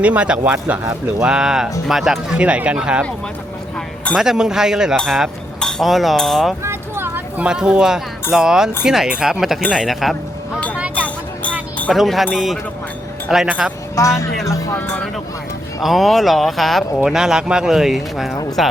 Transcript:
นี่มาจากวัดเหรอครับ หรือว่ามาจากที่ไหนกันครับ ผมมาจากเมืองไทย มาจากเมืองไทยกันเลยเหรอครับ อ๋อเหรอ มาทัวร์ครับ มาทัวร์เหรอที่ไหนครับ มาจากที่ไหนนะครับ มาจากปทุมธานี ปทุมธานี มรดกใหม่ อะไรนะครับ บ้านเรียนละครมรดกใหม่ อ๋อเหรอครับ โอ้น่ารักมากเลยมาอุตส่าห์